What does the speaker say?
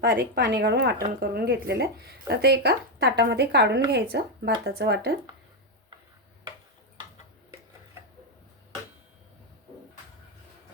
बारीक पाणी घालून वाटण करून घेतलेलं आहे. तर ते एका ताटामध्ये काढून घ्यायचं भाताचं वाटण.